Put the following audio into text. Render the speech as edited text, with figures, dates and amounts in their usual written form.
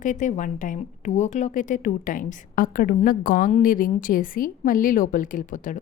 అయితే 1 time, 2 o'clock అయితే 2 times అక్కడున్న గాంగ్ని రింగ్ చేసి మళ్ళీ లోపలికి వెళ్ళిపోతాడు.